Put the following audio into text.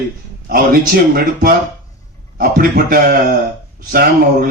அவர் நிச்சயம் எடுப்பார். அப்படிப்பட்ட சாம் அவர்கள்.